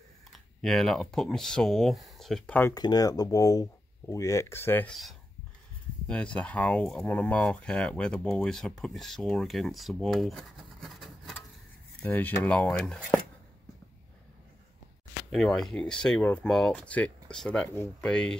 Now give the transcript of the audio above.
Yeah, look, I've put my saw, so it's poking out the wall, all the excess. There's the hole. I want to mark out where the wall is, so I put my saw against the wall. There's your line. Anyway, you can see where I've marked it, so that will be